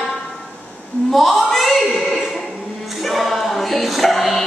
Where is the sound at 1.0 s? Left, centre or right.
Centre.